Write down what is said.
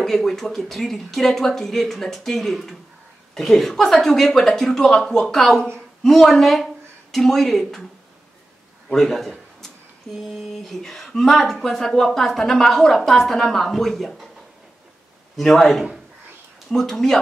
Gĩgwĩtwo kĩtiriri kĩretwo kĩirĩtu na ti kĩirĩtu. Tĩkĩ? Kwanza kiu gĩkwenda kĩrutwo gakuo kau muone ti mũirĩtu. Ũroiga atĩa? Hihi mathi kwanza gwa pasta na mahũra pasta na mamũiya. Nyina wa Edu. Mũtumia.